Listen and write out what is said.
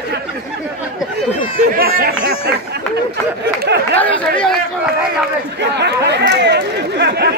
Ya no sabía de con la feria, hombre.